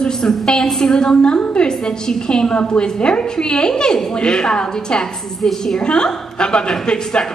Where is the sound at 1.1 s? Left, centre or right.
Left.